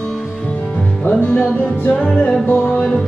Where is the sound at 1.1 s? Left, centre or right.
Left.